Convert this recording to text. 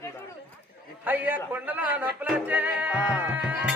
అయ్యా కొండల నొప్పులచ్చే.